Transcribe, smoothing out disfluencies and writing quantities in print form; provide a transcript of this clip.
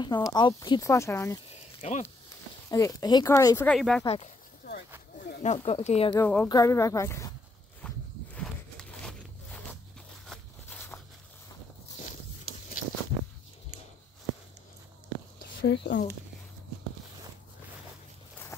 No, I'll keep the flashlight on you. Come on. Okay, hey Carly, you forgot your backpack. That's all right. No, go. Okay, yeah, go. I'll grab your backpack. The frick? Oh.